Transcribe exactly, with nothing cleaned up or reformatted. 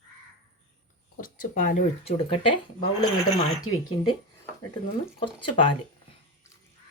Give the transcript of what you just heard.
കുറച്ച് പാൽ ഒഴിച്ചു കൊടുക്കട്ടെ. ബൗൾ ഇങ്ങോട്ട് മാറ്റി വെക്കുന്നുണ്ട്. എന്നിട്ട് നിന്ന് കുറച്ച് പാല്.